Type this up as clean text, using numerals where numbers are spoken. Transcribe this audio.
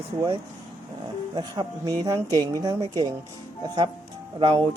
สวย นะครับ มีทั้งเก่งมีทั้งไม่เก่งนะครับ เรา